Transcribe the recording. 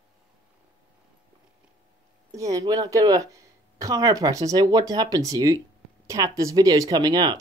Yeah, and when I go to a chiropractor and say, what happened to you? Cat, this video's coming out.